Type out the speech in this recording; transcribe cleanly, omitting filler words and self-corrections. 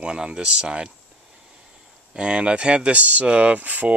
One on this side. And I've had this for